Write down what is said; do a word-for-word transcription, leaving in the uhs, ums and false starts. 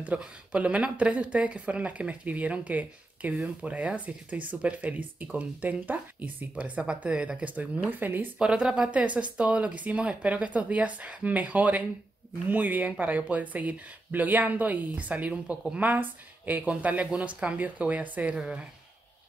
Por lo menos tres de ustedes que fueron las que me escribieron que, que viven por allá, así es que estoy súper feliz y contenta. Y sí, por esa parte de verdad que estoy muy feliz. Por otra parte, eso es todo lo que hicimos. Espero que estos días mejoren muy bien para yo poder seguir blogueando y salir un poco más, eh, contarle algunos cambios que voy a hacer.